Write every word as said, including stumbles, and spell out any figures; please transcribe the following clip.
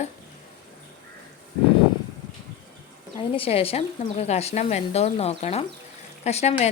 അതിന് ശേഷം നമുക്ക് കഷ്ണം വെന്തോന്ന് നോക്കണം. കഷ്ണം.